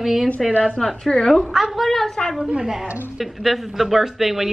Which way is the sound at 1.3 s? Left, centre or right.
Centre.